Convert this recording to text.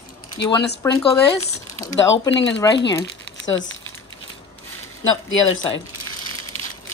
You want to sprinkle this? The opening is right here. So it's, nope, the other side.